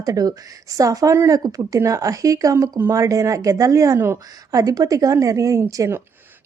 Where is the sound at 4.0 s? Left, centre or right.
Right.